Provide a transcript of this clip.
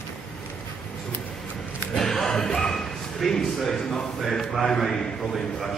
So, strings is not the primary protein interaction.